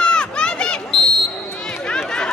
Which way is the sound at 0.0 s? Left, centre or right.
Centre.